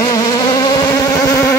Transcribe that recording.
(no speech)